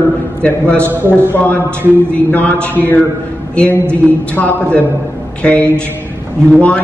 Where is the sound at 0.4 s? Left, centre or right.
Left.